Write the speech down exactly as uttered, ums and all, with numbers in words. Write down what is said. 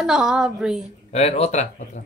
No, Aubrey. A ver, otra, otra.